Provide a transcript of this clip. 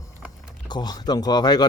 ต้องขออภัยก่อน